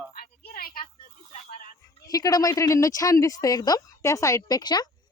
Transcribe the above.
इकडं मैत्रिणींना छान दिसतंय एकदम त्या साईडपेक्षा.